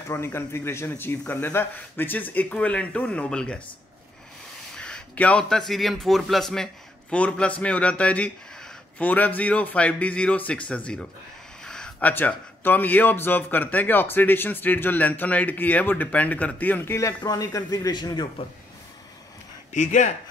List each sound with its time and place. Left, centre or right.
0.2 s a man's voice: left; by 3.6 s centre
4.7 s a sound: centre
5.1 s speech: left
5.4 s a man's voice: centre
7.1 s a man's voice: centre
11.6 s a sound: centre
12.0 s a man's voice: left
17.2 s speech: left